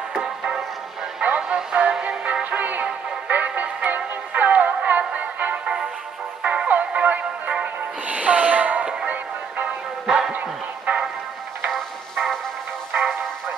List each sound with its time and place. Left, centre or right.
0.1 s music: centre; by 9.7 s right
10.0 s bow-wow: centre
11.7 s music: centre